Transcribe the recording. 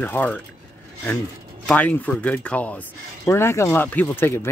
Heart and fighting for a good cause. We're not going to let people take advantage.